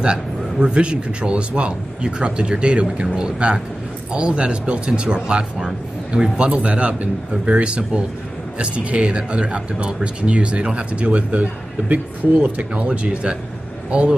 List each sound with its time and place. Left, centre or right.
0.0 s speech: right